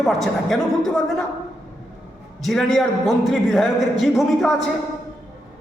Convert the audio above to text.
পারছে না। কেন খুলতে পারবে না? জিরানিয়ার মন্ত্রী বিধায়কের কি ভূমিকা আছে?